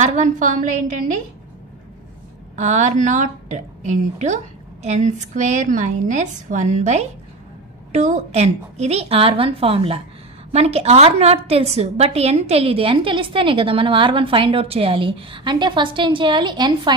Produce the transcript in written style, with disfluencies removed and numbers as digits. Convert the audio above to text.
R1 formula ఏంటండి? R naught into n square minus 1 by 2n. ఇది R1 formula. మనకి are not తెలుసు, but ఎన్ తెలీదు. ఎన్ తెలిస్తేనే కదా మనం R1 find out చేయాలి. అంటే ఫస్ట్ ఏం చేయాలి? ఎన్.